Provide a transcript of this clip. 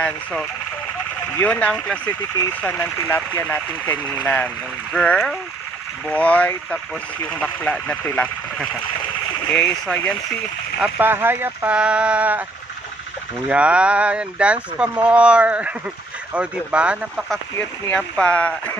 So, yun ang classification ng tilapia natin kanina. Yung girl, boy, tapos yung bakla na tilapia. Okay, so ayan si Apa. Hi, Apa! Ayan, dance pa more. O, di ba? Napaka-cute ni Apa.